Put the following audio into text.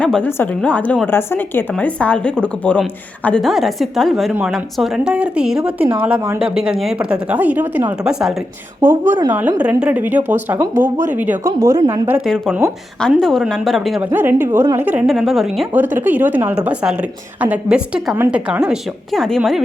பதில் சொல்கிறீங்களோ அதில் உங்களோட ரசனைக்கு ஏற்ற மாதிரி சேலரி கொடுக்க போகிறோம். அதுதான் ரசித்தால் வருமானம். ஸோ 2024ஆம் ஆண்டு அப்படிங்கிறத நியாயப்படுத்துறதுக்காக 24 ரூபாய் சேலரி. ஒவ்வொரு நாளும் ரெண்டு ரெண்டு வீடியோ போஸ்ட் ஆகும். ஒவ்வொரு வீடியோக்கும் ஒரு நண்பரை தேர்வு பண்ணுவோம். அந்த ஒரு நண்பர் அப்படிங்கிற பார்த்தீங்கன்னா ஒரு நாளைக்கு ரெண்டு நண்பர் வருவீங்க. ஒருத்தருக்கு 24 ரூபாய் சேலரி. அந்த பெஸ்ட் கமெண்ட்டுக்கான விஷயம். ஓகே, அதே மாதிரி.